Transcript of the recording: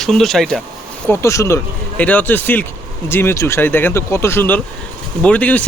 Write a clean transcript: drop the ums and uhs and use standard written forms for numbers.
সুন্দর শাড়িটা, কত সুন্দর। এটা হচ্ছে সিল্ক জিমিচু শাড়ি, দেখেন তো কত সুন্দর। বডিতে কিন্তু।